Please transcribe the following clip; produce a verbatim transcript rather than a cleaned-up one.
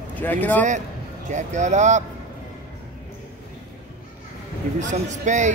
Use Jack it up. It. Jack that up. Give you some space.